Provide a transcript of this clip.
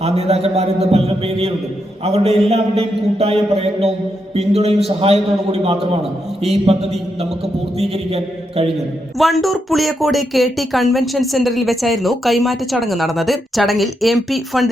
ആ നേതാക്കന്മാരിന്ന് പലരും വേദിയിലുണ്ട്. അവരുടെ എല്ലാവരുടെയും കൂട്ടായ പ്രയത്നവും പിന്തുണയും സഹായത്തോടു കൂടി മാത്രമാണ് ഈ പദ്ധതി നമുക്ക് പൂർത്തീകരിക്കാൻ കഴിഞ്ഞത്. വണ്ടൂർ പുളിയക്കോട് KT convention സെന്ററിൽ വെച്ചായിരുന്നു കൈമാറ്റ ചടങ്ങ് നടന്നത്. ചടങ്ങിൽ MP fund.